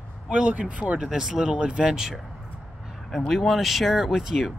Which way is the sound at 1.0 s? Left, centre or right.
Centre.